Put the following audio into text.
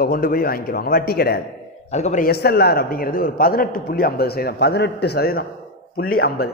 கொண்டு போய் வாங்கிக்கிடுவாங்க, வட்டி கிடையாது. அதுக்கப்புறம் எஸ்எல்ஆர் அப்படிங்கிறது ஒரு 18.50%, 18.50%.